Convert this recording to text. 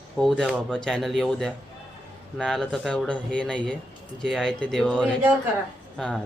होऊ द्या बाबा, चॅनल येऊ द्या. नाही आलं तर काय एवढं हे नाही आहे, जे आहे ते देवावर आहे. ह्याच्यावर करा. हां.